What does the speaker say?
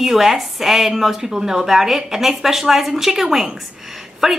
US, and most people know about it, and they specialize in chicken wings. Funny